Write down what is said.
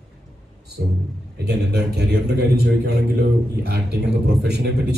So again, എന്റെ കരിയറിന്റെ കാര്യം ചോദിക്കുകയാണെങ്കിൽ, ഈ ആക്ടിങ് എന്ന പ്രൊഫഷനെ പറ്റി.